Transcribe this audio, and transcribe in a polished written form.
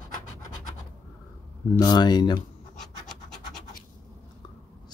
9.